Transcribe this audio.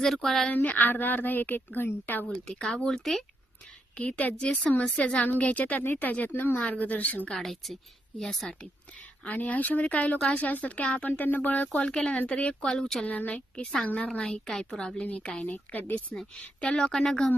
जर कॉल आला, मी अर्धा अर्धा एक एक घंटा बोलते. का बोलते? की त्यात जे समस्या जाणून घ्यायच्या त्यातनी त्याच्यातनं मार्गदर्शन काढायचे यासाठी. आणि आयुष्यामध्ये काही लोक असे असतात की आपण त्यांना बळ कॉल केल्यानंतर एक कॉल उचलणार नाही, की सांगणार नाही काय प्रॉब्लेम आहे काय नाही, कधीच नाही. त्या लोकांना.